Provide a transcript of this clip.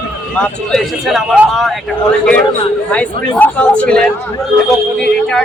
মা চলে এসেছেন। আমার মা একটা কলেজের ভাইস প্রিন্সিপাল ছিলেন এবং উনি রিটায়ার্ড।